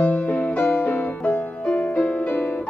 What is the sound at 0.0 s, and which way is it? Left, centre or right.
Music, left.